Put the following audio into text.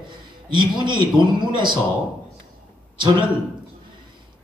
이분이 논문에서 저는